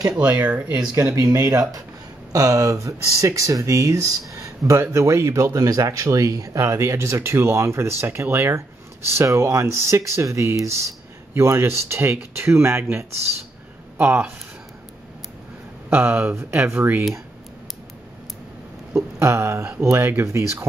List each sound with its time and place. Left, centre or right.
0.4 s speech: centre
1.1 s speech: right
15.9 s speech: right
19.1 s speech: right